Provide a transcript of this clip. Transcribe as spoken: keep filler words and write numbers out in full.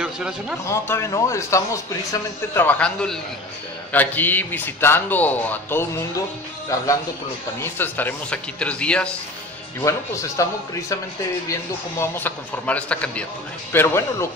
Acción Nacional? No, todavía no, estamos precisamente trabajando el, aquí, visitando a todo el mundo, hablando con los panistas, estaremos aquí tres días. Y bueno, pues estamos precisamente viendo cómo vamos a conformar esta candidatura. Pero bueno, lo